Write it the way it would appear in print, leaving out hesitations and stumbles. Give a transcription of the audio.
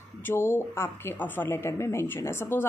जो आपके offer letter में मेंशन है। सपोज।